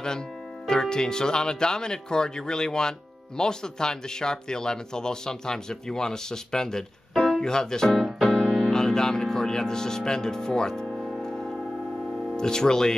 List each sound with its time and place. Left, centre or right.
0.7 s speech: centre
7.9 s keyboard: centre
8.6 s speech: centre
11.2 s a sound: centre
12.4 s speech: centre